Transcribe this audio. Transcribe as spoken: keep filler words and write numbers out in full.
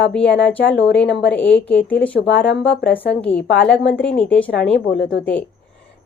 अभियानाच्या लोरे नंबर एक येथील शुभारंभ प्रसंगी पालकमंत्री नितेश राणे बोलत होते.